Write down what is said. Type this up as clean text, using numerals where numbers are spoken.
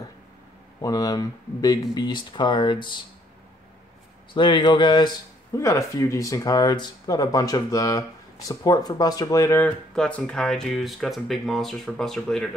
One of them big beast cards. So there you go, guys. We got a few decent cards. Got a bunch of the support for Buster Blader. Got some kaijus. Got some big monsters for Buster Blader to